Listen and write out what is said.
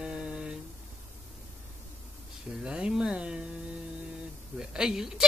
Sulaiman, where are you?